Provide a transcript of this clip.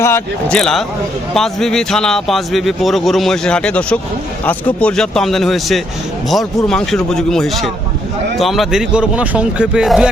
হাট জেলা পাঁচবিবি থানা পাঁচবিবি পৌর গরু মহিষের হাটে দর্শক আজকেও পর্যাপ্ত আমদানি হয়েছে ভরপুর মাংসের উপযোগী মহিষের। তো আমরা দেরি করব না, সংক্ষেপে দু।